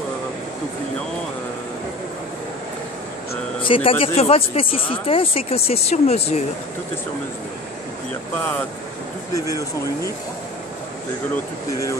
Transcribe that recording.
Pour tout client. C'est-à-dire que votre spécificité, c'est que c'est sur mesure. Tout est sur mesure. Donc il n'y a pas, tous les vélos sont uniques. Toutes les vélos.